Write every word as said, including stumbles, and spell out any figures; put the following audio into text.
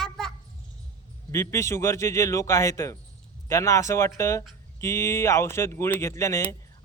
बी P शुगरचे जे लोक आहेत त्यांना असं वाटतं की औषध गोळी घेतल्याने.